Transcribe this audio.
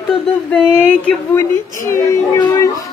Tudo bem? Que bonitinhos!